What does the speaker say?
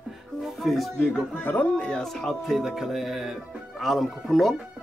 Facebooka ku xiran iyo asxaabtayda kale ee caalamka ku nool.